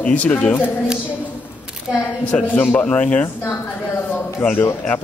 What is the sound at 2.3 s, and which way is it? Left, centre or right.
Speech, centre.